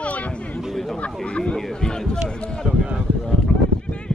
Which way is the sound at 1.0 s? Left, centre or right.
Left.